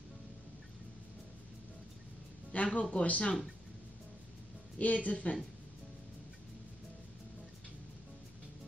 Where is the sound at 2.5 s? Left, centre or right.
Left.